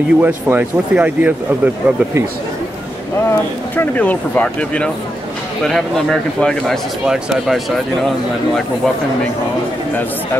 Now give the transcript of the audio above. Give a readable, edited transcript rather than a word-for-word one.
U.S. flags. What's the idea of the piece? I'm trying to be a little provocative, you know, but having the American flag and the ISIS flag side by side, you know, and then like we're welcoming home as